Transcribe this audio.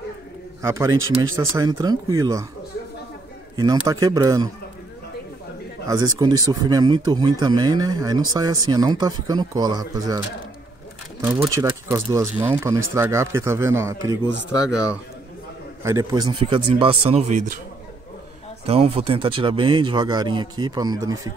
Aparentemente tá saindo tranquilo, ó. E não tá quebrando. Às vezes quando isso filme é muito ruim também, né? Aí não sai assim, ó. Não tá ficando cola, rapaziada. Então eu vou tirar aqui com as duas mãos pra não estragar, porque tá vendo, ó? É perigoso estragar, ó. Aí depois não fica desembaçando o vidro. Então vou tentar tirar bem devagarinho aqui pra não danificar.